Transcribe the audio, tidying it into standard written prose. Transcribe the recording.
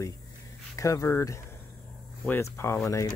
Covered with pollinator.